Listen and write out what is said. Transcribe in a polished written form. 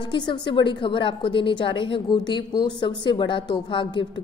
आज की सबसे बड़ी खबर आपको देने जा रहे हैं, गुरदीप को सबसे बड़ा तोहफा गिफ्ट।